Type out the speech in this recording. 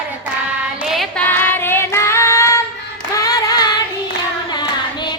લેતા રે નામ મારા યમુનાને.